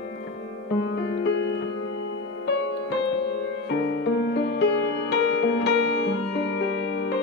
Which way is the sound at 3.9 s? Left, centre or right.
Left.